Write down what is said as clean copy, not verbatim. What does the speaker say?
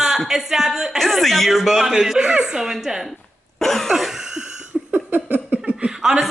Established. This is a yearbook. It's so intense. Honestly,